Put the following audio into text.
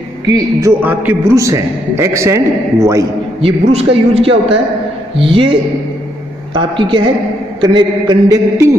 कि जो आपके ब्रुश हैं x and Y, ये ब्रुश का यूज क्या होता है, ये आपकी क्या है, कंडक्टिंग।